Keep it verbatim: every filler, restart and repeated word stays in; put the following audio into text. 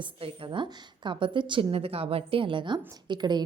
కదా, కాకపోతే చిన్నది కాబట్టి అలాగా ఇక్కడ.